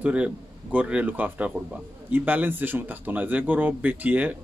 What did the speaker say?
ঘররে look after করবা। ই balance যে সময় থাকতো না, যে ঘরো বেটিয়ে।